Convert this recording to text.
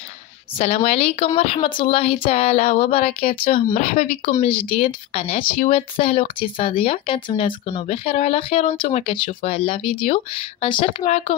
السلام عليكم ورحمة الله تعالى وبركاته. مرحبا بكم من جديد في قناة شيوات سهلة واقتصادية. كنتمنى تكونوا بخير وعلى خير وأنتم كتشوفوا هذا الفيديو. غنشارك معكم.